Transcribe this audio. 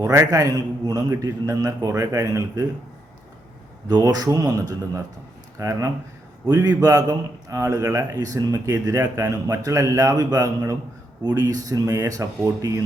കുറേ കാര്യങ്ങൾക്ക് ഗുണം കിട്ടിയിട്ടുണ്ട്, എന്നാൽ കുറേ കാര്യങ്ങൾക്ക് ദോഷവും വന്നിട്ടുണ്ടെന്നർത്ഥം. കാരണം ഒരു വിഭാഗം ആളുകളെ ഈ സിനിമയ്ക്ക് എതിരാക്കാനും മറ്റുള്ള എല്ലാ വിഭാഗങ്ങളും കൂടി ഈ സിനിമയെ സപ്പോർട്ട് ചെയ്യുന്നു.